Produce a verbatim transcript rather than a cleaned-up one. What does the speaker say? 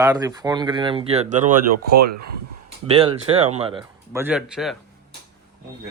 બહારથી ફોન કરીને એમ કહે, દરવાજો ખોલ, બેલ છે, અમારે બજેટ છે.